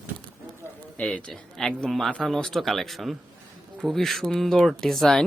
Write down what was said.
এই যে একদম মাথা নষ্ট কালেকশন, খুবই সুন্দর ডিজাইন।